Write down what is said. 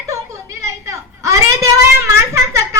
थुंकून दिलं इथं. अरे देवा, या माणसांचं.